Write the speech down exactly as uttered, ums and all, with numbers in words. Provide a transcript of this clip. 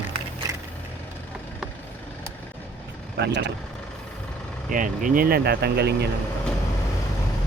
Yan, ganyan lang, tatanggalin nyo lang ito.